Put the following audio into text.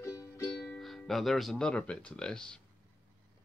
Now there is another bit to this.